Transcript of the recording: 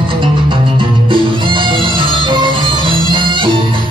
(no speech)